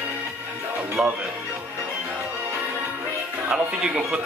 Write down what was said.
I love it. I don't think you can put